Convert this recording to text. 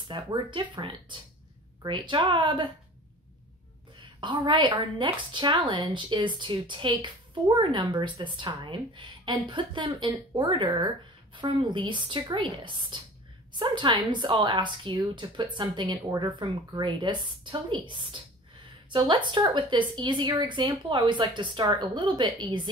That were different. Great job. All right, our next challenge is to take four numbers this time and put them in order from least to greatest. Sometimes I'll ask you to put something in order from greatest to least. So let's start with this easier example. I always like to start a little bit easy.